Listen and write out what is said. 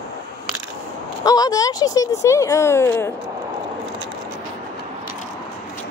Oh wow, that actually stayed the same.